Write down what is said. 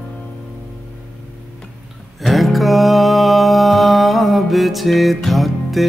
একা বেঁচে থাকতে।